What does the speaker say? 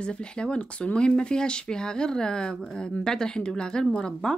بزاف الحلاوة نقصوا. المهم ما فيهاش، فيها غير من بعد راح نديروا لها غير مربى.